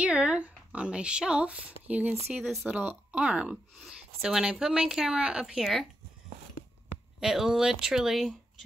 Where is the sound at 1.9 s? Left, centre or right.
Right.